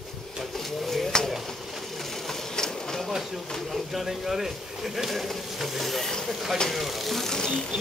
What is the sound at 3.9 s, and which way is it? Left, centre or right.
A man's voice, centre.